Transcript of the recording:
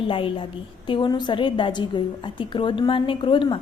લાઈ લાગી. તેઓનું શરીર દાઝી ગયું. આથી ક્રોધમાં ને ક્રોધમાં.